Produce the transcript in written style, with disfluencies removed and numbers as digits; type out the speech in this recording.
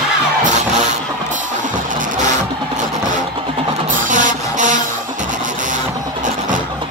(no speech)